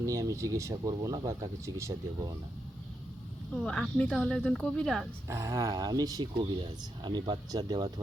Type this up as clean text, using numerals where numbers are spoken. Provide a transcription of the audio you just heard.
নিয়ে আমি চিকিৎসা করব না বা কাকে চিকিৎসা দেবও না। ও, আপনি তাহলে একজন কবিরাজ? হ্যাঁ, আমি সেই কবিরাজ। আমি বাচ্চা দেওয়া।